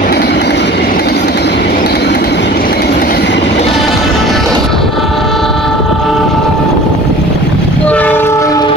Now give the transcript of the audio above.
(no speech)